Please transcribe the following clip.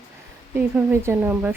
তো এইভাবে যেন আমরা।